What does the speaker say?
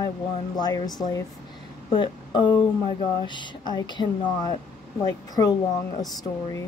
One, Liar's Life, but oh my gosh, I cannot, like, prolong a story.